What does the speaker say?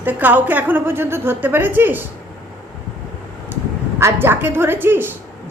তা কাউকে এখনো পর্যন্ত ধরতে পেরেছিস? আর যাকে ধরেছিস,